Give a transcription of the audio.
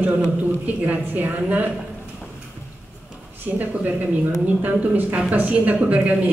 Buongiorno a tutti, grazie Anna. Sindaco Bergamino, ogni tanto mi scappa Sindaco Bergamino.